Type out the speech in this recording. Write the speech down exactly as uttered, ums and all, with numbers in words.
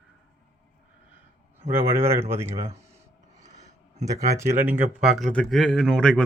இவ்வளோ வடிவாக இருக்குது பார்த்தீங்களா? இந்த காட்சியெல்லாம் நீங்கள் பார்க்குறதுக்கு நோர்வேக்கு.